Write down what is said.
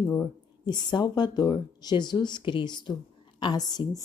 E Salvador Jesus Cristo. Assim.